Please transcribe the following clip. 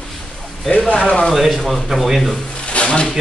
Él baja la mano derecha cuando se está moviendo, la mano izquierda.